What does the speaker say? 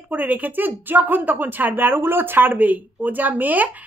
করে রেখেছে, যখন তখন ছাড়বে, আর ওগুলো ছাড়বেই। ও যা মেয়ে।